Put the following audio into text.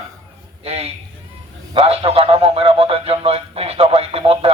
এই রাষ্ট্র কাঠামো মেরামতের জন্য 31 দফা ইতিমধ্যে।